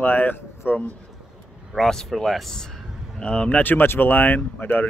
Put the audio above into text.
Live from Ross for Less. Not too much of a line. My daughter